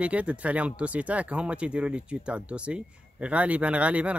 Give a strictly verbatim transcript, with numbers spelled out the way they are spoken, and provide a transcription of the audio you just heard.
تدفع لهم ال dossier تاعك، هما تيديروا l'étude تاع ال dossier. غالبا غالبا.